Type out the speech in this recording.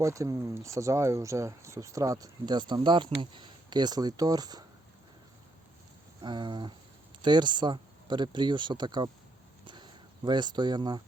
Потім саджаю вже субстрат, йде стандартний, кислий торф, тирса перепрівша така вистояна.